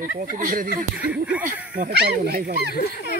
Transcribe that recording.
কত করে দিই পারবো না, পারবো।